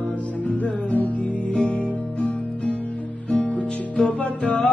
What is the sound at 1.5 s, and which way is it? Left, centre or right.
Music, left.